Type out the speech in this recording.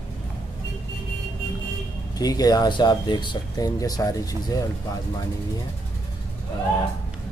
ठीक है, यहाँ से आप देख सकते हैं इनके सारी चीज़ें अल्फाज मानी हुई हैं। और।